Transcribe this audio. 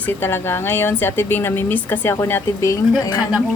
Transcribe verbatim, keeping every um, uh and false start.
Talaga. Ngayon, si Ate Bing, namimiss kasi ako ni Ate Bing. Ayan.